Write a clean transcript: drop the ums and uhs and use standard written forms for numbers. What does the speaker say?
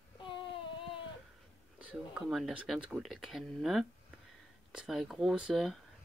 So kann man das ganz gut erkennen, ne? Zwei große.